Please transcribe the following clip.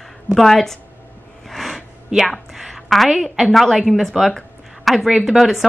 But yeah, I am not liking this book. I've raved about it so